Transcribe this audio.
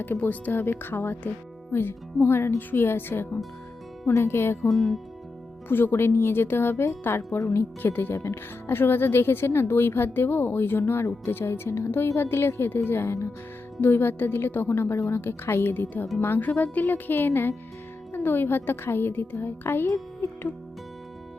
তাকে বসতে হবে খাওয়াতে। ওই যে মহারানী শুয়ে আছে এখন, ওনাকে এখন পুজো করে নিয়ে যেতে হবে, তারপর উনি খেতে যাবেন। আসল কথা দেখেছেন না, দই ভাত দেবো ওই জন্য আর উঠতে চাইছে না। দই ভাত দিলে খেতে যায় না, দই ভাতটা দিলে তখন আবার ওনাকে খাইয়ে দিতে হবে। মাংস ভাত দিলে খেয়ে নেয়, দই ভাতটা খাইয়ে দিতে হয়, খাইয়ে দিই একটু।